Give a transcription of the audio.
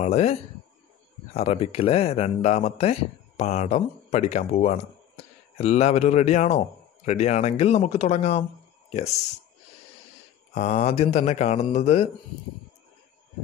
നമ്മൾ അറബിക്കിലെ രണ്ടാമത്തെ പാഠം പഠിക്കാൻ പോവുകയാണ്. എല്ലാവരും റെഡിയാണോ? റെഡിയാണെങ്കിൽ നമുക്ക് തുടങ്ങാം. യെസ്. ആദ്യം തന്നെ കാണുന്നത്